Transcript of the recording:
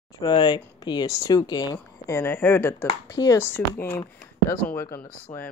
Try PS2 game, and I heard that the PS2 game doesn't work on the Slam.